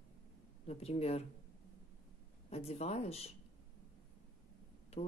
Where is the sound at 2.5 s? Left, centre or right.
Left.